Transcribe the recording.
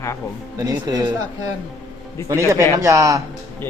ครับผม ตัวนี้คือ This is a can. ตัวนี้จะเป็นน้ำยา